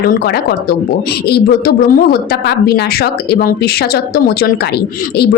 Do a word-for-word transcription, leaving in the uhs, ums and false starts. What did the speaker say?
করা কর্তব্য। এই ব্রত ব্রহ্মহত্যা পাপ বিনাশক এবং পিশাচত্ব মোচনকারী। এই।